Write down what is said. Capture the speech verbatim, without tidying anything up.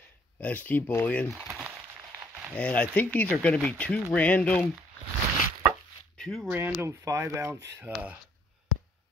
S D Bullion. And I think these are gonna be two random, two random five ounce uh,